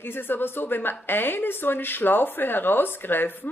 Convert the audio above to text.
Ist es aber so, wenn wir eine so eine Schlaufe herausgreifen,